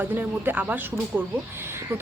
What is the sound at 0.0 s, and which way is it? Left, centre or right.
Speech, right.